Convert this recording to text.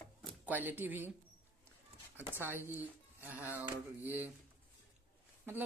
Quality भी अच्छा ही है और ये मतलब।